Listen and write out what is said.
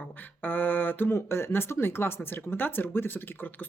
Тому наступна і класна це рекомендація — робити все-таки.